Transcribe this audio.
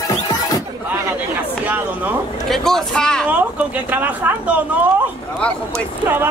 Paga, desgraciado, ¿no? ¿Qué cosa? No, con que trabajando, ¿no? Trabajo, pues. Trabajo.